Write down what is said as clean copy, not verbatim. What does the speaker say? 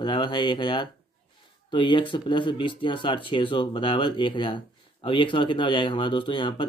बराबर है 1000। तो x plus 20 3 60 600 बराबर 1000। अब x बराबर कितना हो जाएगा हमारा दोस्तों यहाँ पर?